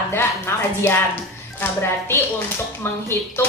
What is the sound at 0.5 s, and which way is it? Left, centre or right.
Speech, left.